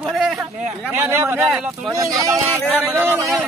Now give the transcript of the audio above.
લે, લે, બધા લઈ લો, થોડી.